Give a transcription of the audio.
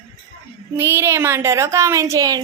మీరేమంటారో comment చేయండి.